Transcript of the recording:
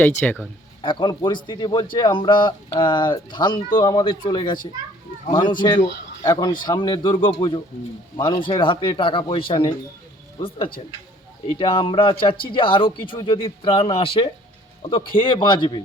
চাইছে এখন? এখন পরিস্থিতি বলছে আমরা ধান তো আমাদের চলে গেছে, মানুষের এখন সামনে দুর্গাপুজো, মানুষের হাতে টাকা পয়সা নেই, বুঝতে পারছেন? এটা আমরা চাচ্ছি যে আরও কিছু যদি ত্রাণ আসে, অত খেয়ে বাঁচবে।